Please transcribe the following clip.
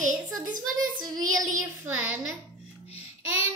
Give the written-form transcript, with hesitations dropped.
Okay, so this one is really fun. And